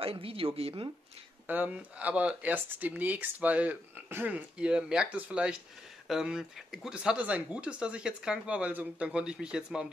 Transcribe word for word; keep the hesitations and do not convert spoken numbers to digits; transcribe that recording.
Ein Video geben, ähm, aber erst demnächst, weil ihr merkt es vielleicht, ähm, gut, es hatte sein Gutes, dass ich jetzt krank war, weil so, dann konnte ich mich jetzt mal um